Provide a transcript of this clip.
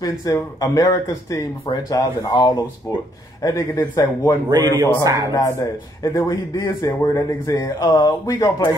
Expensive America's team franchise in all of sports. That nigga didn't say one word for 109 days. And then when he did say a word, that nigga said, we gonna play.